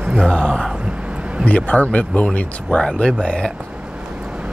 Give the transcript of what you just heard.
The apartment buildings where I live at.